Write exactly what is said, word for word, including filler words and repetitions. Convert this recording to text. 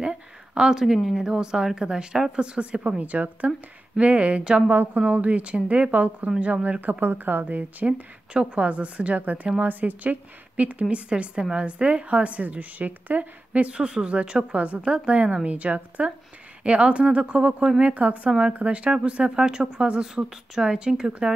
altı günlüğüne de olsa arkadaşlar fıs fıs yapamayacaktım. Ve cam balkon olduğu için de balkonumun camları kapalı kaldığı için çok fazla sıcakla temas edecek. Bitkim ister istemez de halsiz düşecekti ve susuz da çok fazla da dayanamayacaktı. E, altına da kova koymaya kalksam arkadaşlar bu sefer çok fazla su tutacağı için kökler